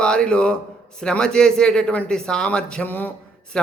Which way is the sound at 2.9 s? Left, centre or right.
Left.